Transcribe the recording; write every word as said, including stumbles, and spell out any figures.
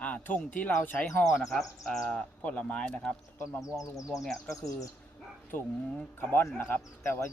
อ่าถุงที่เราใช้ห่อนะครับอ่าผลไม้นะครับ ต้นมะม่วงลูกมะม่วงเนี่ยก็คือ ถุงคาร์บอนนะครับ แต่ว่า